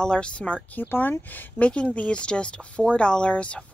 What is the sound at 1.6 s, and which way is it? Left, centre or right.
Speech, left.